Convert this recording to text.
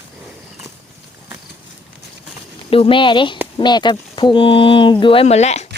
ดูแม่ดิ แม่ก็พุงย้วยหมดแล้ว